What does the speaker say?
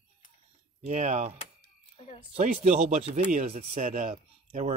Yeah. So I used to do a whole bunch of videos that said there were.